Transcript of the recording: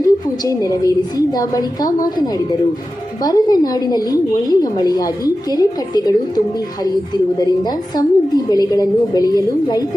ಪೂಜೆ ನೆರವೇರಿಸಿದ ಬಳಿಕ ಮಾತನಾಡಿದರು. ಬರದ ನಾಡಿನಲ್ಲಿ ಒಳ್ಳೆಯ ಮಳೆಯಾಗಿ ಕೆರೆ ಕಟ್ಟೆಗಳು ತುಂಬಿ ಹರಿಯುತ್ತಿರುವುದರಿಂದ ಸಮೃದ್ಧಿ ಬೆಳೆಗಳನ್ನು ಬೆಳೆಯಲು ರೈತ.